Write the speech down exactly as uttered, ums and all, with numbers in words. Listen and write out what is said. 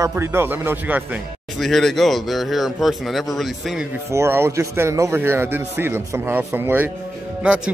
Are pretty dope. Let me know what you guys think. Actually, here they go. They're here in person. I never really seen these before. I was just standing over here and I didn't see them somehow, some way. Not too